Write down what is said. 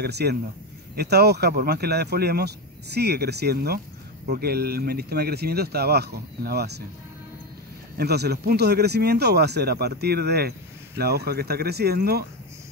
Creciendo. Esta hoja, por más que la defoliemos, sigue creciendo porque el meristema de crecimiento está abajo, en la base. Entonces los puntos de crecimiento va a ser a partir de la hoja que está creciendo.